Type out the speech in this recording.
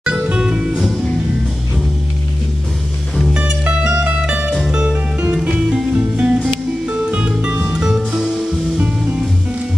(no speech)